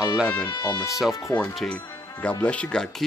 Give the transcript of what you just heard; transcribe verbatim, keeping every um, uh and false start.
eleven on the self-quarantine. God bless you. God keep.